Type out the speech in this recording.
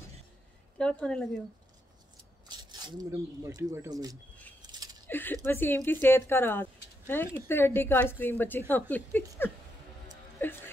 क्या खाने लगे हो? मेरे मल्टीविटामिन। वसीम की सेहत का राज है, इतने हड्डी का आइसक्रीम बच्चे खा ली।